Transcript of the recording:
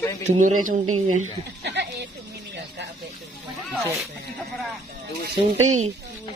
Dulure Sunti. Sunti.